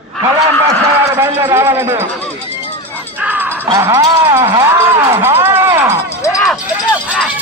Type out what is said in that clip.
కలాం బాషా గారు బయలుదేరి రావాలండి. ఆహా, ఆహా, ఆహా.